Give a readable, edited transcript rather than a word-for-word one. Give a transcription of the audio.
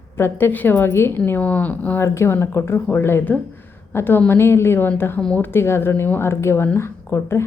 ಪ್ರತ್ಯಕ್ಷವಾಗಿ ನೀವು ಅರ್ಘ್ಯವನ್ನು ಕೊಟ್ಟರು ಒಳ್ಳೆಯದು. ಅಥವಾ ಮನೆಯಲ್ಲಿರುವಂತಹ ಮೂರ್ತಿಗಾದರೂ ನೀವು ಅರ್ಘ್ಯವನ್ನು ಕೊಟ್ಟರೆ.